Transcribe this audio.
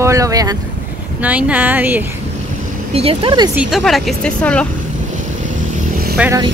Vean, no hay nadie. Y ya es tardecito para que esté solo. Pero.